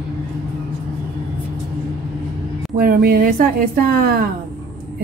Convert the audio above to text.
Bueno, miren, esta.